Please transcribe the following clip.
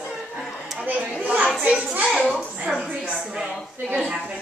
Are they friends from school? From preschool. They're gonna.